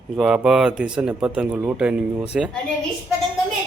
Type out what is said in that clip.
જો આ બધી છે ને પતંગો લૂંટાઈને ગયું છે. અને 20 પતંગ તો મેં.